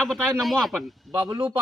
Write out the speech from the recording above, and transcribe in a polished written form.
बताए नमो अपन? बबलू।